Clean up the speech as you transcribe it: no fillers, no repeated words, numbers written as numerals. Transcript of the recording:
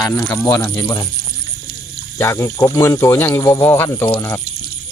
นะครับบ่อนั้นเห็นบ่นั่น จากกบหมื่นตัวยังอยู่บ่พอพันตัวนะครับ